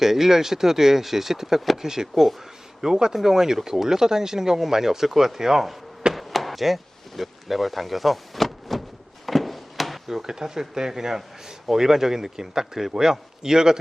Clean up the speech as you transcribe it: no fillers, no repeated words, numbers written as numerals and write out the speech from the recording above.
1열 시트 뒤에 시트백 포켓이 있고, 요거 같은 경우에는 이렇게 올려서 다니시는 경우는 많이 없을 것 같아요. 이제 요 레버를 당겨서 이렇게 탔을 때 그냥 일반적인 느낌 딱 들고요. 2열 같은